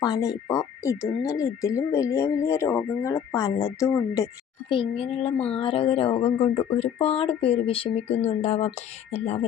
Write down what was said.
ഇപ്പോൾ ഇതൊന്നുമല്ല, ഇതിലും വലിയ വലിയ രോഗങ്ങൾ പലതും ഉണ്ട്. അപ്പോൾ ഇങ്ങനെയുള്ള മാരക രോഗം കൊണ്ട് ഒരുപാട് പേര് വിഷമിക്കുന്നുണ്ടാവാം. എല്ലാവരും.